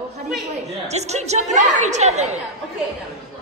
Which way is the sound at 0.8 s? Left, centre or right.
Right.